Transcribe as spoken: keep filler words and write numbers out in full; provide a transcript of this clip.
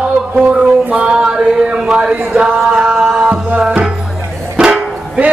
गुरु मारे मर जाब।